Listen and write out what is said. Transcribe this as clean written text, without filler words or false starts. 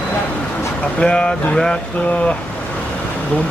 आपल्या धुळ्यात दोन.